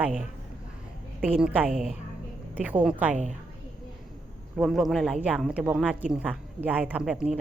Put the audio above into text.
ก่ ตีนไก่ ที่โครงไก่ รวมๆมาหลายๆอย่างมันจะบองน่ากินค่ะ ยายทำแบบนี้แหละ